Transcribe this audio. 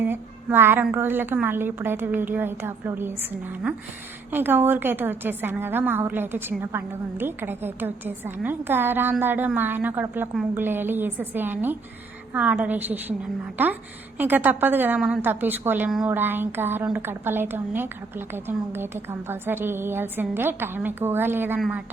వారం రోజులకి మళ్ళీ ఇప్పుడైతే వీడియో అయితే అప్లోడ్ చేస్తున్నాను. ఇంకా ఊరికైతే వచ్చేసాను కదా, మా ఊర్లో అయితే చిన్న పండుగ ఉంది, ఇక్కడికైతే వచ్చేసాను. ఇంకా రాందాడు మా ఆయన కడుపులకు ముగ్గులు వేయాలి వేసేసే అని ఆర్డర్ వేసేసిండు అనమాట. ఇంకా తప్పదు కదా, మనం తప్పించుకోలేము కూడా. ఇంకా 2 కడపలు అయితే ఉన్నాయి, కడపలకైతే ముగ్గు అయితే కంపల్సరీ వేయాల్సిందే, టైం ఎక్కువగా లేదనమాట.